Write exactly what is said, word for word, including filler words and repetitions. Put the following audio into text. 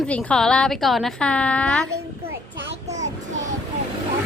สิงขอลาไปก่อนนะคะ อย่าลืมกดแชร์กดแชร์กด